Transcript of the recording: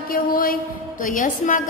વાક્ય હોય તો યસમાં.